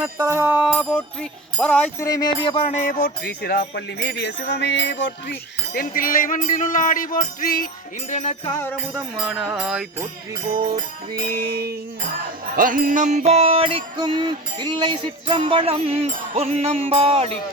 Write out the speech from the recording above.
தலகா போற்றி, பராய்த்துறை மேவிய பரணே போற்றி, சிராப்பள்ளி மேவிய சிவமே போற்றி, தென் தில்லை மன்றினுள் ஆடி போற்றி, இன்றெனக்காரமுதம் ஆனாய் போற்றி போற்றி. அன்னம்பாளிக்கும் தில்லை சிற்றம்பலம் பொன்னம்பாளி.